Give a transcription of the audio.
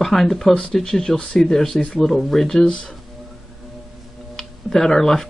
Behind the post stitches, you'll see there's these little ridges that are left